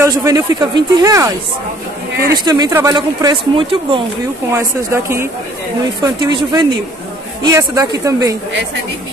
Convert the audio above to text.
O juvenil fica R$ 20. Eles também trabalham com preço muito bom, viu? Com essas daqui no infantil e juvenil. E essa daqui também? Essa é de